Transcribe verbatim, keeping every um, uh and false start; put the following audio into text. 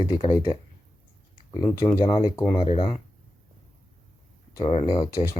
ఇక్కడైతే కొంచెం జనాలు ఎక్కువ ఉన్నారు ఇక్కడ. చూడండి, వచ్చేసిన.